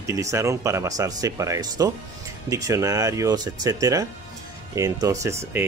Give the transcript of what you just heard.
Utilizaron para basarse para esto, diccionarios, etcétera. Entonces,